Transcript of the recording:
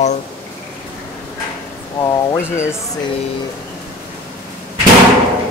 Which is the.